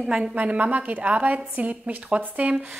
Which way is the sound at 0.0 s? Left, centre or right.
Centre.